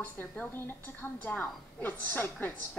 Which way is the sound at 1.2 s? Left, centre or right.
Left.